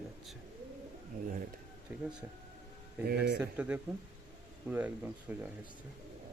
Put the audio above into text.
যাচ্ছে। ঠিক আছে, এই হেডসেটটা দেখুন, পুরো একদম সোজা হেডসেট।